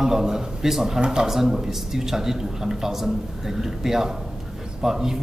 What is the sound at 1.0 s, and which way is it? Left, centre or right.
Speech, right.